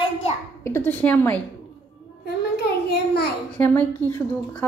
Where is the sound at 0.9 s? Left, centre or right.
Centre.